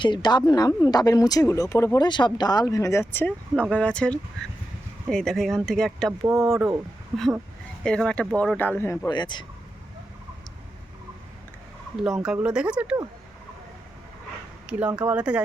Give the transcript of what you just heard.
সেই ডাব নাম, ডাবের মুচেগুলো পড়ে পড়ে সব ডাল ভেঙে যাচ্ছে লঙ্কা গাছের। এই দেখো, এখান থেকে একটা বড়, এরকম একটা বড় ডাল ভেঙে পড়ে গেছে। লঙ্কাগুলো দেখেছো একটু? কি লঙ্কা বলাতে জানি।